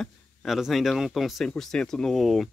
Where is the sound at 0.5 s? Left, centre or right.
Centre.